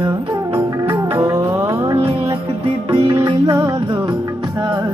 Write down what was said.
O lilak didi lilo.